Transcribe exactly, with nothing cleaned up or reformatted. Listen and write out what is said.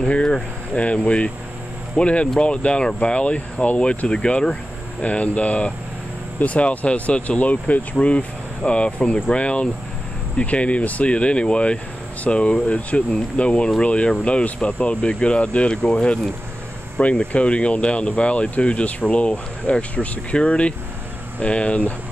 Here, and we went ahead and brought it down our valley all the way to the gutter. And uh, this house has such a low pitch roof uh, from the ground, you can't even see it anyway, so it shouldn't, no one really ever notice, but I thought it'd be a good idea to go ahead and bring the coating on down the valley too, just for a little extra security. And